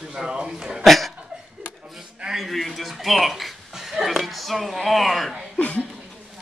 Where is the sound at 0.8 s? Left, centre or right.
Centre.